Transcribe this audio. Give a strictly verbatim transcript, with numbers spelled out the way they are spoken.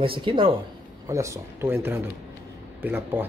Esse aqui não, ó. Olha só, tô entrando pela porta.